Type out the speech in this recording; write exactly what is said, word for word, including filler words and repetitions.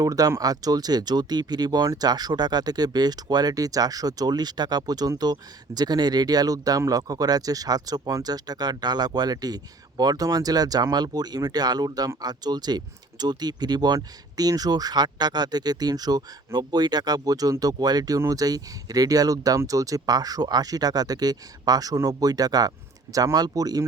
আলুর দাম আজ চলছে জ্যোতি ফ্রি বন্ড চারশো টাকা থেকে বেস্ট কোয়ালিটি চারশো চল্লিশ টাকা পর্যন্ত, যেখানে রেডি আলুর দাম লক্ষ্য করা যাচ্ছে সাতশো পঞ্চাশ টাকা ডালা কোয়ালিটি। বর্ধমান জেলার জামালপুর ইউনিটে আলুর দাম আজ চলছে জ্যোতি ফ্রি বন্ড তিনশো ষাট টাকা থেকে তিনশো নব্বই টাকা পর্যন্ত কোয়ালিটি অনুযায়ী। রেডি আলুর দাম চলছে পাঁচশো আশি টাকা থেকে পাঁচশো নব্বই টাকা। জামালপুর ইউনিট।